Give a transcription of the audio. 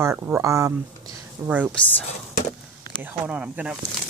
Ropes. Okay, hold on. I'm gonna